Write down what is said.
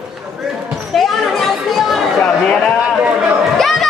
Stay on her, Hannah. Stay on her. Good job, Hannah. Get